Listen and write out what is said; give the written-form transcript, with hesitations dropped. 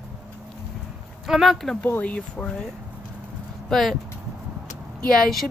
I'm not gonna bully you for it. But yeah, you should.